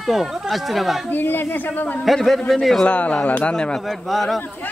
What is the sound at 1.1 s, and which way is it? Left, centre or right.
Speech, left.